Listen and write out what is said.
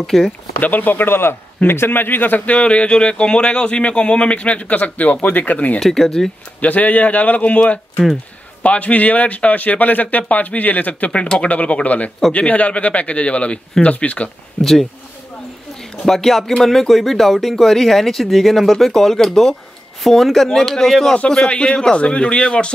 Okay. Double pocket वाला mix and match भी कर सकते हो, जो कॉम्बो रहेगा उसी में कॉम्बो में मिक्स मैच कर सकते हो आप, कोई दिक्कत नहीं है। ठीक है जी। जैसे ये 1000 वाला कॉम्बो है, 5 पीस ये वाला शेरपा ले सकते हैं, 5 पीस ये ले सकते हो, print pocket double pocket वाले। ये भी 1000 रुपए का पैकेज है, ये वाला भी 10 पीस का। जी। बाकी आपके मन में कोई भी डाउट इंक्वायरी है, नीचे दिए गए नंबर पे कॉल कर दो। फोन करने पे दोस्तों आपको सब कुछ बता देंगे। जुड़िए।